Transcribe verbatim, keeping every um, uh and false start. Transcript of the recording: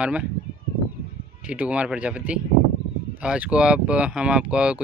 मैं टीटू कुमार प्रजापति। तो आज को आप हम आपको।